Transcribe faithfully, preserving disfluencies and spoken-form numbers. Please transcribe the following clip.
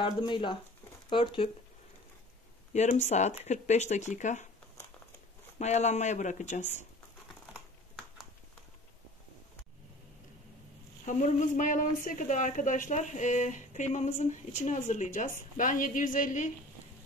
Yardımıyla örtüp yarım saat kırk beş dakika mayalanmaya bırakacağız. Hamurumuz mayalanasıya kadar arkadaşlar e, kıymamızın içini hazırlayacağız. Ben yedi yüz elli